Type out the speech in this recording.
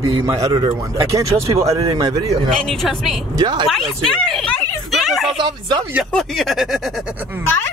Be my editor one day. I can't trust people editing my video. You know? And you trust me? Yeah, I trust you. Why are you staring? Why are you staring? Stop yelling at him. I'm